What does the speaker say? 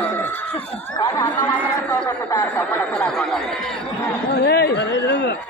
కానీ అన్న మాత్రమే తోకొచ్చుతారు తమ్ముడు.